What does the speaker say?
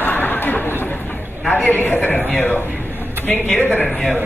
Nadie elige tener miedo. ¿Quién quiere tener miedo?